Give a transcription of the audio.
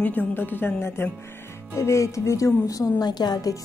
Videomda düzenledim. Evet, videomun sonuna geldik.